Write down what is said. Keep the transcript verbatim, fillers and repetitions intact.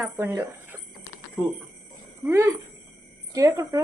ಆಪುಂಡು. ಹ್ಮ್ ಕೇಕ್.